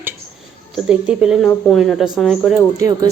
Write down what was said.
তো দেখতেই পেলেন ও 8:45টার সময় করে উঠে ওকে।